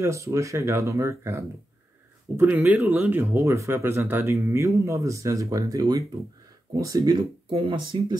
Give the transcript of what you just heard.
A sua chegada ao mercado. O primeiro Land Rover foi apresentado em 1948, concebido com uma simples